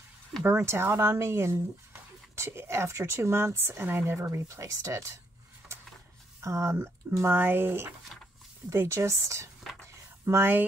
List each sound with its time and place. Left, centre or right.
0.4 s speech: right
6.4 s speech: right
6.7 s speech: right
8.8 s speech: right
9.9 s a sound: right